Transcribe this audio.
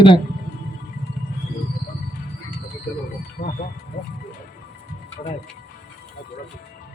ಇದೆ.